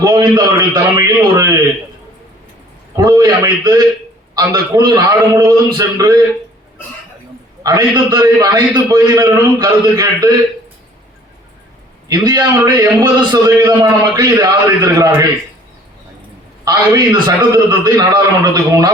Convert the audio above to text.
கோவிந்த் அவர்கள் தலைமையில் ஒரு குழுவை அமைத்து அந்த குழு நாடு முழுவதும் சென்று அனைத்து பகுதியினரிடம் கருத்து கேட்டு இந்தியாவினுடைய 80% மக்கள் இதை ஆதரித்திருக்கிறார்கள். ஆகவே இந்த சட்ட திருத்தத்தை நாடாளுமன்றத்துக்கு முன்னால்.